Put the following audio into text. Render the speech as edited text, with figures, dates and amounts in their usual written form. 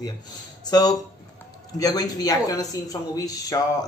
So we are going to react on a scene from movie Shaw.